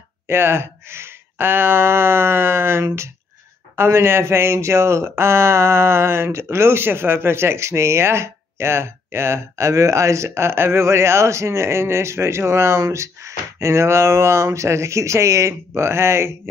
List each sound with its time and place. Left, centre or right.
0.3 s speech: right